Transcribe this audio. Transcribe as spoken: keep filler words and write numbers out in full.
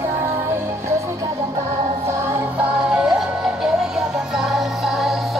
Cause we got the fire, fire, fire. Yeah, we got the fire, fire, fire.